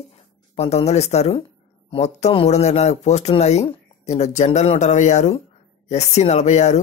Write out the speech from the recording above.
1900 ఇస్తారు. మొత్తం 324 పోస్టులు ఉన్నాయి. దీంట్లో జనరల్ 166, ఎస్సీ 46.